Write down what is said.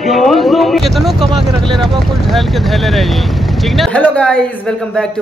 कितनो कमा के रखले रहबा, कुल झेल के धैले रह जाई, ठीक ना। Hello guys, welcome back to।